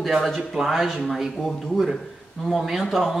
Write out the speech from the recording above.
Dela de plasma e gordura no momento onde